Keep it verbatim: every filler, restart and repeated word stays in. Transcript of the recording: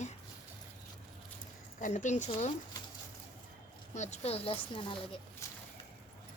కనిపించు, మర్చిపోయి వదిలేస్తున్నాను అలాగే.